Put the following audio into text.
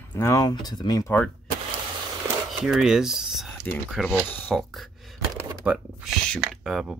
Now to the main part. Here he is, the Incredible Hulk. But shoot,